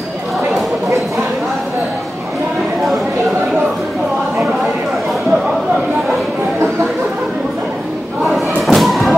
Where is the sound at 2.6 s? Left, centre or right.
Centre.